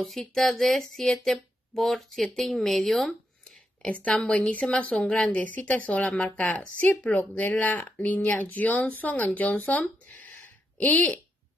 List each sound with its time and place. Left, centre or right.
0.4 s speech: centre
3.4 s a sound: left
4.5 s a woman's voice: left